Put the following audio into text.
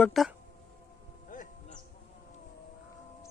একটা।